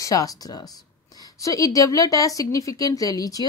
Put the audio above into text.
Shastras. So it developed as significant religious